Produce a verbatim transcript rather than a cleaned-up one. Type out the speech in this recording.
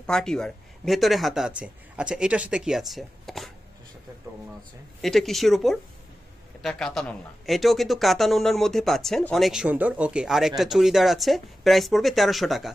Party war, ভেতরে হাতা আছে। আচ্ছা, এটার সাথে কি আছে? এটার সাথে একটা ওড়না আছে। এটা কিসের উপর? এটা কাতান ওড়না। এটাও কিন্তু কাতান ওড়নার মধ্যে পাচ্ছেন, অনেক সুন্দর। ওকে, আর একটা চুড়িদার আছে, প্রাইস পড়বে তেরোশো টাকা।